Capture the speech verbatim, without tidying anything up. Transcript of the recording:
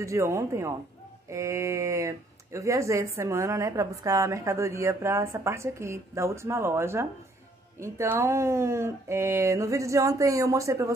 De ontem, ó, é... eu viajei essa semana, né, pra buscar mercadoria pra essa parte aqui da última loja. Então, é, no vídeo de ontem eu mostrei pra vocês.